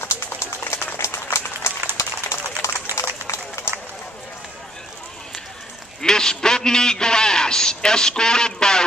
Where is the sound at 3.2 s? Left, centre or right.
Left.